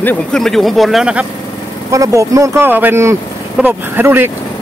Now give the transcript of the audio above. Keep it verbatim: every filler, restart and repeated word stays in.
นี่ผมขึ้นมาอยู่ข้างบนแล้วนะครับ ก็ระบบโน่นก็เป็นระบบไฮดรอลิก